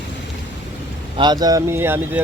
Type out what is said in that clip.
आज आम्ही.